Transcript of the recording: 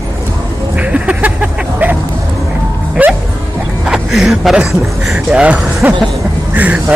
Parang, yeah.